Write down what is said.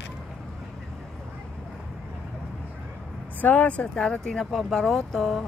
So, darating na po ang baroto.